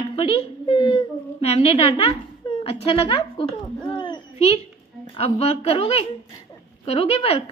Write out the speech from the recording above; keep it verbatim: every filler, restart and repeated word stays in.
पड़ी, मैम ने डांटा, अच्छा लगा आपको? फिर अब वर्क करोगे? करोगे वर्क?